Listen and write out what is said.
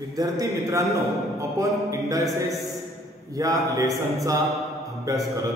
विद्यार्थी मित्रांनो, आपण इंडायसेस या लेसनचा अभ्यास करत.